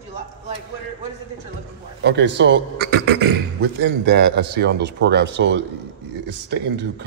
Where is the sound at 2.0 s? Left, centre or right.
Right.